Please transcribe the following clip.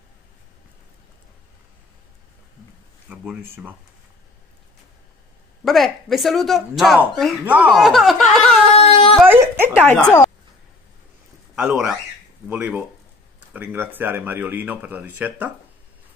È buonissima. Vabbè, vi saluto. No, ciao. No. Vai, e dai, ciao. Allora, volevo ringraziare Mariolino per la ricetta.